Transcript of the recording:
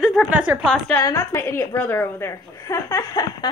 This is Professor Pasta, and that's my idiot brother over there.